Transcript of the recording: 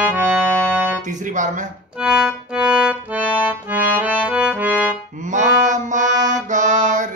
तीसरी बार में मा मा गा।